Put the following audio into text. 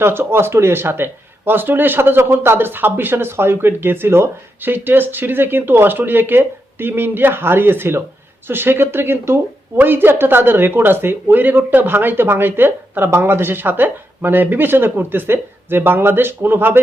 হচ্ছে অস্ট্রেলিয়ার সাথে। অস্ট্রেলিয়ার সাথে যখন তাদের 26 রানে 6 উইকেট গেছিল, সেই টেস্ট সিরিজে কিন্তু অস্ট্রেলিয়াকে টিম ইন্ডিয়া হারিয়েছিল। সো সেক্ষেত্রে কিন্তু ওই যে একটা তাদের রেকর্ড আছে, ওই রেকর্ডটা ভাঙাইতে ভাঙাইতে তারা বাংলাদেশের সাথে মানে বিবেচনা করতেছে যে বাংলাদেশ কোনোভাবে।